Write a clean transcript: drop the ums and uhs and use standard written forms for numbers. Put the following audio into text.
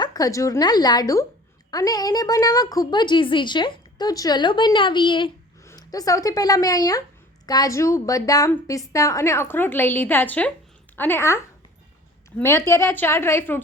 ખજૂરના લાડુ અને એને બનાવવા ખૂબ જ ઇઝી છે, તો ચલો બનાવીએ. તો સૌથી પહેલાં મેં અહીંયા કાજુ, બદામ, પિસ્તા અને અખરોટ લઈ લીધા છે અને આ મેં અત્યારે આ ચાર ડ્રાય ફ્રૂટ્સ.